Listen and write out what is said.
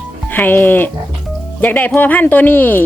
ให้อยากได้พ่อพันธุ์ตัวนี้